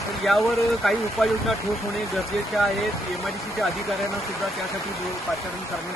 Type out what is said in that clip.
तर यावर काही उपाययोजना ठोस होणे गरजेचे आहेत. MIDCच्या अधिकाऱ्यांना सुद्धा त्यासाठी पाचारण करण्यात.